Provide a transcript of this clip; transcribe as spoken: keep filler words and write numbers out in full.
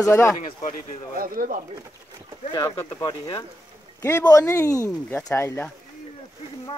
Just letting his body do the work. Yeah, I've got the body here. Ngibonile ngathi hayi la.